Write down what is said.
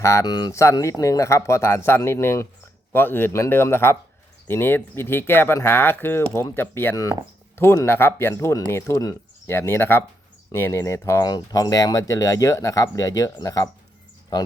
ถ่านสั้นนิดนึงนะครับ พอถ่านสั้นนิดนึงก็อืดเหมือนเดิมนะครับ ทีนี้วิธีแก้ปัญหาคือผมจะเปลี่ยนทุ่นนะครับ เปลี่ยนทุ่นนี่ทุ่นแบบนี้นะครับนี่ทองแดงมันจะเหลือเยอะนะครับ เหลือเยอะนะครับ ทอง